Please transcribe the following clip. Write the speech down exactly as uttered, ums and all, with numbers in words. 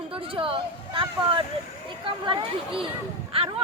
সৌন্দর্য, তারপর এই কমলা ঢিকি আরও।